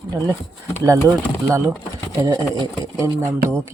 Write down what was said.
Lalu, Lalu, এর নাম দেবো।